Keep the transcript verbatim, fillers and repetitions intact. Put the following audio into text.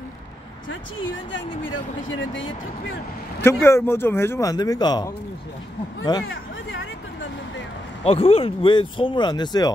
자치위원장님이라고 하시는데 이 특별 특별 뭐 좀 해주면 안 됩니까? 어제 어제 아래 끝났는데요. 아, 그걸 왜 소문을 안 냈어요?